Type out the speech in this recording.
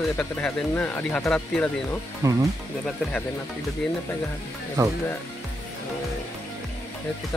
දෙපැත්තට හැදෙන්න අඩි 4ක් තියලා තියෙනවා. දෙපැත්තට හැදෙන්නත් ඉඩ තියෙන්න එපා ගහට. ඒක හින්දා ඒත් එක.